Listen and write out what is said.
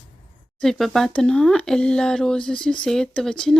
So இப்போ பார்த்தோன்னா எல்லா ரோசஸையும் சேர்த்து வச்சு.